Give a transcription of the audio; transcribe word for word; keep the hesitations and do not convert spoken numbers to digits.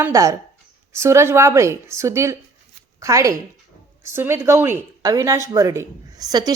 Inamdar, Suraj Wable, Sudhir Khade, Sumit Gawali, Avinash Barde, Satish.